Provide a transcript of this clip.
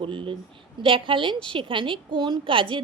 করলেন, দেখালেন সেখানে কোন কাজে।